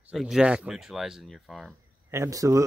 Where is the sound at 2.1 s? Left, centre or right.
Right.